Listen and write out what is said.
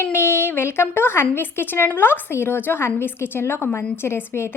అండి, welcome to Hanvi's kitchen and vlogs. ఈరోజు హన్వీస్ కిచెన్లో ఒక మంచి రెసిపీ అయితే